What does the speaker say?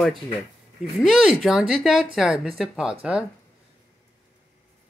If you nearly drowned it that time, Mr. Potter.